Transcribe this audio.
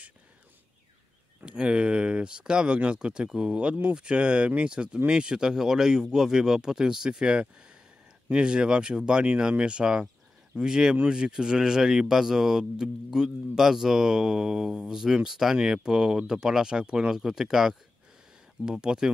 Skrawek narkotyku, odmówcie, miejcie trochę oleju w głowie, bo po tym syfie nieźle wam się w bani namiesza. Widziałem ludzi, którzy leżeli bardzo, bardzo w złym stanie po dopalaczach, po narkotykach, bo po tym.